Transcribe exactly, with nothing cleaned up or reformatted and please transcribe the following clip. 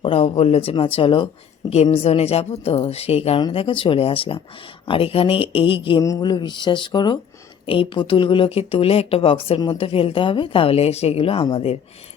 ওরাও বললো যে মা চলো গেম জোনে যাব, তো সেই কারণে দেখো চলে আসলাম। আর এখানে এই গেমগুলো বিশ্বাস করো, এই পুতুলগুলোকে তুলে একটা বক্সের মধ্যে ফেলতে হবে, তাহলে সেগুলো আমাদের।